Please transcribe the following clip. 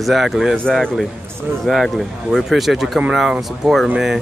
Exactly. We appreciate you coming out and supporting, man.